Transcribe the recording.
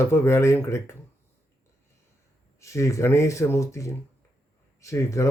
வேலையும் கிடைக்கும். ஸ்ரீ கணேசமூர்த்தியின் ஸ்ரீ.